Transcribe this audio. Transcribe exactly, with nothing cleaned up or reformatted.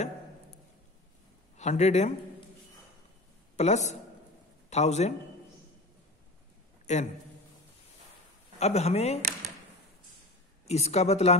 Hundred M plus thousand N. अब हमें इसका बतलाना।